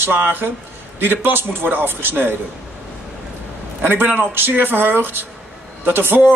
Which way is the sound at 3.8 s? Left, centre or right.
Right.